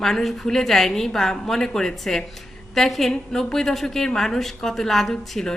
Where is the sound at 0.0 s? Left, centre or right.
Centre.